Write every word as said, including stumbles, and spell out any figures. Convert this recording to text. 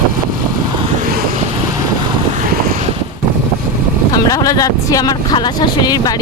আমরা হলো যাচ্ছি আমার খালা শাশুড়ির বাড়ি।